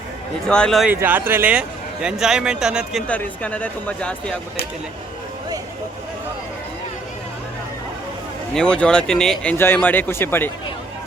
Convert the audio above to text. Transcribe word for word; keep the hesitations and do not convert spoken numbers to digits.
ನಿಜವಾಗ್ಲೂ ಈ ಜಾತ್ರೆಲಿ ಎಂಜಾಯ್ಮೆಂಟ್ ಅನ್ನೋದ್ಕಿಂತ ರಿಸ್ಕ್ ಅನ್ನೋದೇ ತುಂಬ ಜಾಸ್ತಿ ಆಗ್ಬಿಟ್ಟೈತೆ ಇಲ್ಲಿ. ನೀವು ಜೋಳ ತಿನ್ನಿ, ಎಂಜಾಯ್ ಮಾಡಿ, ಖುಷಿ ಪಡಿ.